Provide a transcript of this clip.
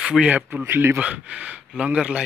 We have to live a longer life.